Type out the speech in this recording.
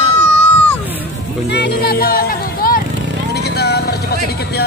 Ini kita percepat sedikit ya.